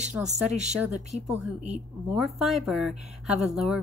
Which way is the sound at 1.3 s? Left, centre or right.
Right.